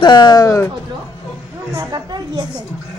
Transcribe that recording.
¿Otro? No, me acá el 10.